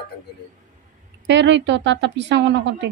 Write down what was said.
Tanggalin. Pero ito, tatapisan ko ng konti.